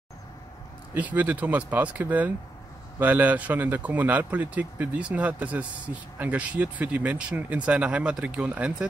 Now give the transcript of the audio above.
Ich würde Thomas Bauske wählen, weil er schon in der Kommunalpolitik bewiesen hat, dass er sich engagiert für die Menschen in seiner Heimatregion einsetzt.